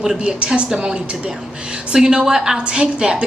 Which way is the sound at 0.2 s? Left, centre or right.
Right.